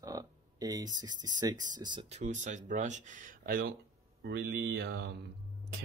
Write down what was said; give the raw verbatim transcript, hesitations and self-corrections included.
Uh, A sixty-six is a two size brush. I don't really um,